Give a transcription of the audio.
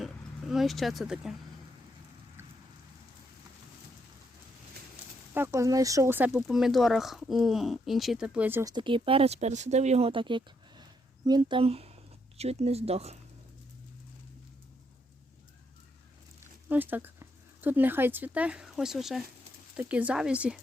Ну і що це таке? Також знайшов у себе у помідорах у іншій теплиці ось такий перець, пересадив його, так як він там чуть не здох. Ось так. Тут нехай цвіте, ось уже такі завязі.